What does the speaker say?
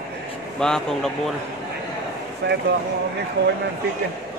បាទពង14 ខ្សែតមានខូចមកបន្តិច។